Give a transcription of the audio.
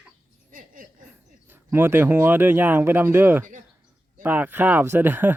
มัวแต่หัวเด้อย่างไปนำเด้อ ปากคาบซะเด้อ